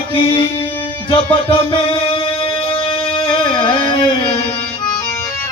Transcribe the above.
की झपट में।